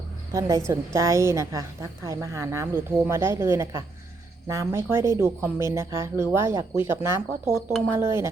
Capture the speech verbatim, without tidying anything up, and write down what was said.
ท่านใดสนใจนะคะ ทักทายมาหาน้ำหรือโทรมาได้เลยนะคะ น้ำไม่ค่อยได้ดูคอมเมนต์นะคะ หรือว่าอยากคุยกับน้ำก็โทรตรงมาเลยนะคะ